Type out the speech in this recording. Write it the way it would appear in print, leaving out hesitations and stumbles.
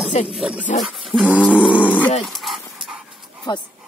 Сядь, сядь, сядь. Фас.